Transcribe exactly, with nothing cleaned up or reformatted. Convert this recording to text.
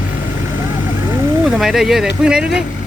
อู้ทำไมได้เยอะเลยพึ่งไหนดูดิ